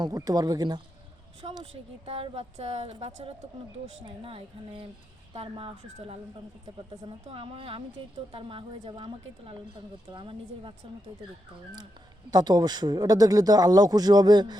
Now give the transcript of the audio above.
করতে পারবে কিনা? সমস্যা কি, তার বাচ্চারা তো কোনো দোষ নাই না এখানে। তার মা অসুস্থ, লালন পালন করতে পারতেছে না, তো আমি যেহেতু তার মা হয়ে যাবো, আমাকেই তো লালন পালন করতে হবে, আমার নিজের বাচ্চার মতোই তো দেখতে হবে না। তা তো অবশ্যই, ওটা দেখলে তো আল্লাহ খুশি হবে।